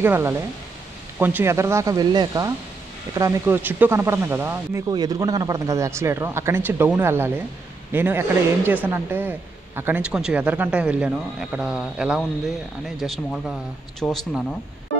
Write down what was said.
వెళ్ళాలి. కొంచెం ఎదరదాకా వెళ్ళాక ఇక్కడ మీకు చుట్టూ కనపడుతుంది కదా, మీకు ఎదురుగుండా కనపడుతుంది కదా యాక్సిలేటర్, అక్కడి నుంచి డౌన్ వెళ్ళాలి. నేను ఎక్కడ ఏం చేశానంటే అక్కడి నుంచి కొంచెం ఎదరకంటే వెళ్ళాను. ఇక్కడ ఎలా ఉంది అని జస్ట్ మామూలుగా చూస్తున్నాను.